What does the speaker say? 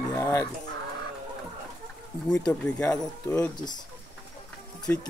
Familiares. Muito obrigado a todos. Fique.